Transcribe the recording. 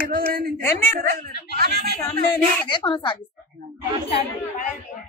ఎన్ని సమ్మెని అదే కొనసాగిస్తాం.